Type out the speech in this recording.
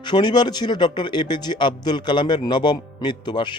শনিবার ছিল doctor APJ Abdul কালামের নবম মৃত্যুবার্ষিকী।